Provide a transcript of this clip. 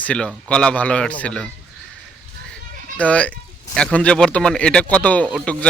ছিল, কলা ভালো হচ্ছিল। তো এখন যে বর্তমান এটা কতটুক?